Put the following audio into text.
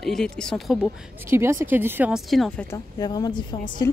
Ils sont trop beaux. Ce qui est bien, c'est qu'il y a différents styles en fait, hein. Il y a vraiment différents styles.